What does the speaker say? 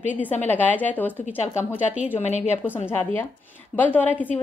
विपरीत दिशा में लगाया जाए तो वस्तु की चाल कम हो जाती है, जो मैंने भी आपको समझा दिया। बल द्वारा किसी